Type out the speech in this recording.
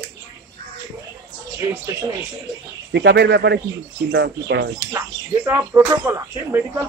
এই স্টেশনে এসে। চেক আপের ব্যাপারে কি চিন্তা কি করা হয়েছে? না, যেটা প্রোটোকল আছে, মেডিকেল।